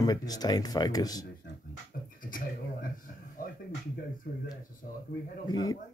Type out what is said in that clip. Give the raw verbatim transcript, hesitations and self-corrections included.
Stay in focus. Okay, all right. I think we should go through there to start. Can we head off that way?